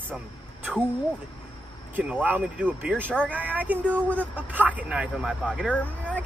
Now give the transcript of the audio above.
Some tool that can allow me to do a beer shark. I can do it with a pocket knife in my pocket, or I